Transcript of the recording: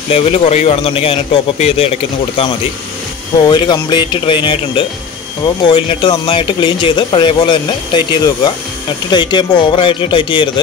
Level കുറയുകയാണെന്നുണ്ടെങ്കിൽ അതിനെ top-up ചെയ്ത് ഇടയ്ക്കൊന്ന് കൊടുത്താൽ മതി. അപ്പോൾ oil complete drain ആയിട്ടുണ്ട്. അപ്പോൾ ഓയിൽ നട്ട് നന്നായിട്ട് ക്ലീൻ ചെയ്ത് പഴയ പോലെ തന്നെ ടൈറ്റ് ചെയ്ത് വെക്കുക. നട്ട് ടൈറ്റ് ചെയ്യുമ്പോൾ ഓവറായിട്ട് ടൈറ്റ് ചെയ്യരുത്.